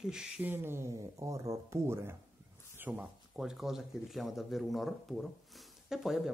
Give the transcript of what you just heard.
Scene horror pure, insomma qualcosa che richiama davvero un horror puro. E poi abbiamo